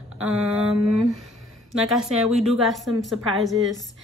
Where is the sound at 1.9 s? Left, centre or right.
Centre.